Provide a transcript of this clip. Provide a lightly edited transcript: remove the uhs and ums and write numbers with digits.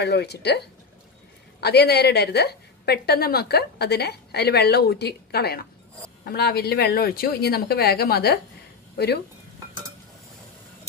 വെള്ളം ഒഴിച്ചിട്ട് അതേ നേരം ഇടരുത്, പെട്ടെന്ന് നമുക്ക് അതിൽ വെള്ളം ഊറ്റി കളയണം. നമ്മൾ അവിലിൽ വെള്ളം ഒഴിച്ചു. ഇനി നമുക്ക് വേഗം അത് ഒരു